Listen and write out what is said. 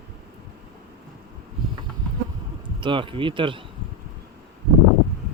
Так, вітер.